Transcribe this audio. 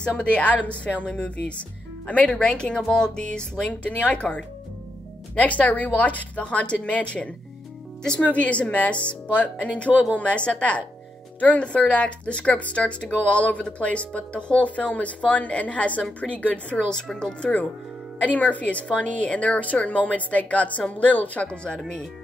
Some of the Addams Family movies. I made a ranking of all of these linked in the iCard. Next, I rewatched The Haunted Mansion. This movie is a mess, but an enjoyable mess at that. During the third act, the script starts to go all over the place, but the whole film is fun and has some pretty good thrills sprinkled through. Eddie Murphy is funny, and there are certain moments that got some little chuckles out of me.